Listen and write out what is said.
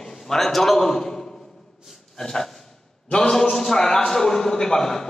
মানে জনগণকে। আচ্ছা, জনসমষ্টি ছাড়া রাষ্ট্র গঠিত হতে পারে না।